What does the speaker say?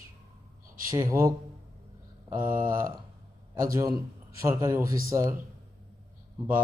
সে হোক একজন সরকারি অফিসার বা।